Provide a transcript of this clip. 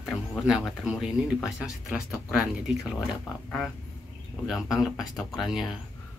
Watermur. Nah, watermur ini dipasang setelah stop kran, jadi kalau ada apa-apa gampang lepas stop krannya.